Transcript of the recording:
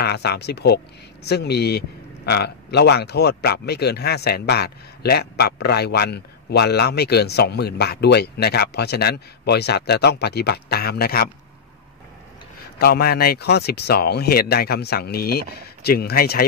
รา 36 ซึ่งมี ระวางโทษปรับไม่เกิน 500,000 บาท และปรับรายวันวันละไม่เกิน 20,000 บาทด้วยนะครับ เพราะฉะนั้นบริษัทจะต้องปฏิบัติตามนะครับ ต่อมาในข้อ 12 เหตุใดคำสั่งนี้จึงให้ใช้